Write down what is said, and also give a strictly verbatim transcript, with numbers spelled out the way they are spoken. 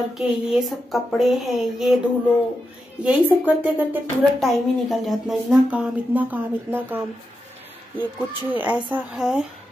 के ये सब कपड़े हैं, ये धुलो, यही सब करते करते पूरा टाइम ही निकल जाता है। इतना काम, इतना काम, इतना काम। ये कुछ ऐसा है।